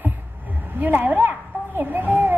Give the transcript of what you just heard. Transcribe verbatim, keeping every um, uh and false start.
อยู่ไหนวะเนี่ย ต้องเห็นแน่ๆเลย